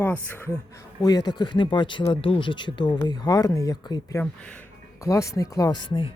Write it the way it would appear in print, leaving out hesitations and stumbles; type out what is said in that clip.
Пасхи. Ой, я таких не бачила. Дуже чудовий, гарний який, прям класний, класний.